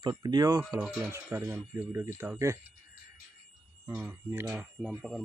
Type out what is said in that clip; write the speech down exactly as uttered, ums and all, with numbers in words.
Upload video kalau kalian suka dengan video-video kita, oke. Hmm, inilah penampakan.